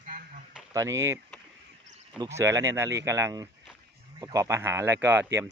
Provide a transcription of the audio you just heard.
ตอนนี้ ลูกเสือและเนตรนารีกำลัง ประกอบอาหารและก็เตรียม